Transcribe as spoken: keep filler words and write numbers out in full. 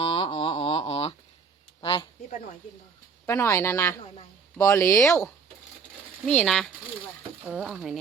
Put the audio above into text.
อ๋ออ๋ออ๋อไป นี่ปลาหน่อยกินบ่ ไปหน่อยนะนะ ปลาหน่อยไหม บ่เหลวมีนะ นี่ว่ะ เออเอาให้